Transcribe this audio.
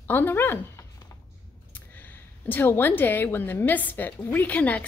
On the run. Until one day when the misfit reconnects